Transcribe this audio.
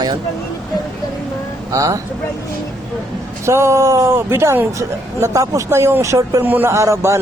Ngayon? Sobrang init kayo kalima. Ha? Sobrang init po. So, Bidang, natapos na yung short film mo na Araban.